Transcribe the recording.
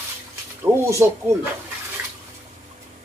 Oh, so cool.